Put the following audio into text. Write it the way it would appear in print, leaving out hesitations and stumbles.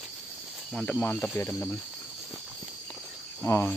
Mantap-mantap ya teman-teman. Oh.